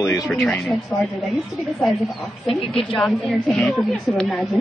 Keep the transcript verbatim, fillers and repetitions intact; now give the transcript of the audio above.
Used for training. Much larger. They used to be the size of oxen. Like a good job. Which is always entertaining for me to imagine.